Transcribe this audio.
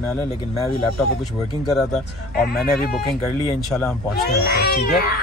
वाले हैं, लेकिन मैं अभी लैपटॉप पे कुछ वर्किंग कर रहा था और मैंने अभी बुकिंग कर ली है। इंशाल्लाह हम पहुँचते हैं वहाँ पर, ठीक है।